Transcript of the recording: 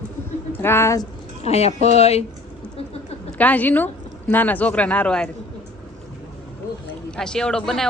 રાજ અહીંયા ફઈ કાજીનું નાના છોકરા નારો હારે આ શેવડો બનાવ્યો.